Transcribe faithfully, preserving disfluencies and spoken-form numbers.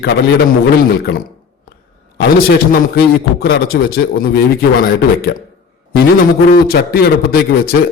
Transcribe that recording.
കടലയുടെ മുകളിൽ നിൽക്കണം. അതിനുശേഷം നമുക്ക് ഈ കുക്കർ അടച്ചു വെച്ച് ഒന്ന് വേവിക്കുവാനായിട്ട് വെക്കാം. ഇനി നമുക്കൊരു ചട്ടി അടുപ്പത്തേക്ക് വെച്ച്.